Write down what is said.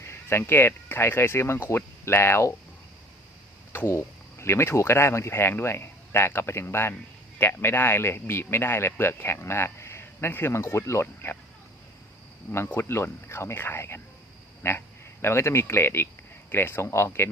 สังเกตใครเคยซื้อมังคุดแล้ว ถูกหรือไม่ถูกก็ได้บางทีแพงด้วย แต่กลับไปถึงบ้านแกะไม่ได้เลย บีบไม่ได้เลยเปลือกแข็งมาก นั่นคือมังคุดหล่นครับ มังคุดหล่นเขาไม่ขายกัน นะ แล้วมันก็จะมีเกรดอีก เกรดส่งออกเกรด